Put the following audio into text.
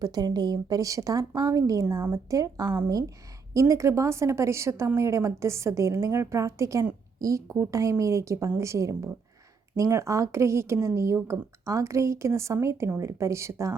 പുത്രന്റെയും പരിശുദ്ധാത്മാവിന്റെയും നാമത്തിൽ ആമീൻ. ഇന്ന് കൃപാസന പരിശുദ്ധ അമ്മയുടെ മധ്യസ്ഥതയിൽ നിങ്ങൾ പ്രാർത്ഥിക്കാൻ ഈ കൂട്ടായ്മയിലേക്ക് പങ്കുചേരുമ്പോൾ നിങ്ങൾ ആഗ്രഹിക്കുന്ന നിയോഗം ആഗ്രഹിക്കുന്ന സമയത്തിനുള്ളിൽ പരിശുദ്ധ